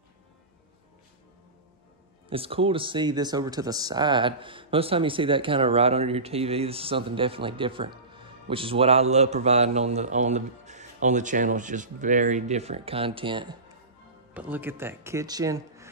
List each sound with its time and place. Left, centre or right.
2.2 s speech: centre